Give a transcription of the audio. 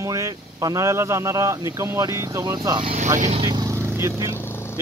त्यामुळे पन्हाळ्याला जाणारा निकमवाडी जवळचा आगिनटेक येथील.